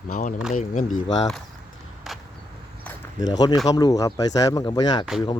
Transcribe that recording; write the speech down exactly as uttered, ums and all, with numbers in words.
เหมาน่ะมันได้เงินดีกว่า นี่แหละคนมีความรู้ครับ ไปไสมันก็บ่ยากก็มีความ